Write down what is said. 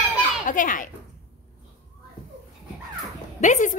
Okay, hi. This is